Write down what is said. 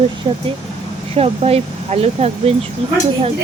সাথে। সবাই ভালো থাকবেন, সুস্থ থাকবেন।